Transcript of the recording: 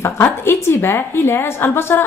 فقط اتباع علاج البشرة.